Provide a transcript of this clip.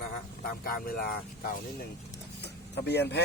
นะฮะตามการเวลาเก่านิดนึง ทะเบียนแพ